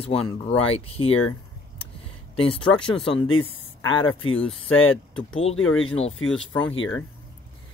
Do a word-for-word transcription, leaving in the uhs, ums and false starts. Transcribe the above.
One right here. The instructions on this AdaFuse said to pull the original fuse from here.